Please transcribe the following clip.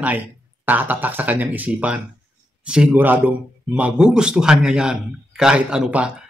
Ay tatatak sa kanyang isipan. Siguradong magugustuhan niya yan kahit ano pa.